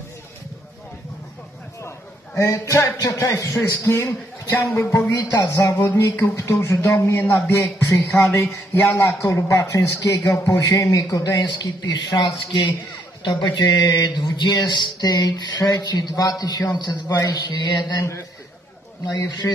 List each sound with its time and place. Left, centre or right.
2.3 s a man's voice: left
5.4 s speech: left
5.8 s a man's voice: left
8.1 s a man's voice: left
8.9 s a man's voice: left
13.5 s speech: left
17.2 s a sound: left
19.1 s a man's voice: left